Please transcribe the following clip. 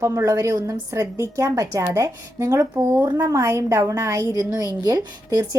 ഒപ്പമുള്ളവരെ ഒന്നും ശ്രദ്ധിക്കാൻ പറ്റാതെ നിങ്ങൾ പൂർണ്ണമായും ഡൗൺ ആയിരുന്നുവെങ്കിൽ തീർച്ചയായും.